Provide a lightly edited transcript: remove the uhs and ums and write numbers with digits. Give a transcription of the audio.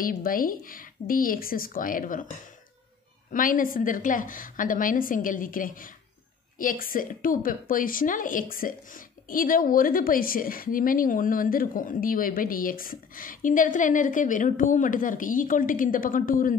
By dx square வரும். Minus இந்த இருக்குல்ல, அந்த மைனஸ் இங்கே எழுதிக்கிறேன். எக்ஸு டூ போயிடுச்சுனால எக்ஸு, இதில் ஒரு இது போயிடுச்சு, ரிமைனிங் ஒன்று வந்து இருக்கும் dy by dx. இந்த இடத்துல என்ன இருக்குது? வெறும் டூ மட்டும் தான் இருக்குது. ஈக்குவல்ட்டுக்கு இந்த பக்கம் டூ.